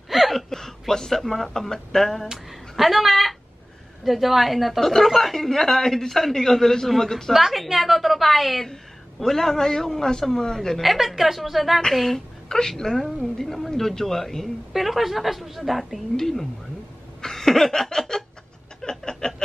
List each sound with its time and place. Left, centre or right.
0.1 s speech: centre
2.3 s a woman's voice: centre
7.3 s a woman's voice: centre
9.2 s a man's voice: centre
10.8 s a woman's voice: centre
12.4 s a man's voice: centre
16.2 s a man's voice: centre
17.2 s laughter: centre
18.8 s chuckle: centre